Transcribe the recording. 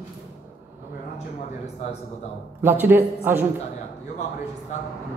Domnule, eu n-am ce număr de înregistrare să vă dau. La cine ajung? Eu v-am înregistrat în